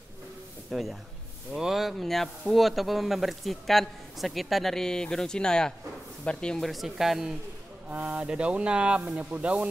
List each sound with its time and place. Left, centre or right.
0.7 s speech: centre
7.9 s speech: centre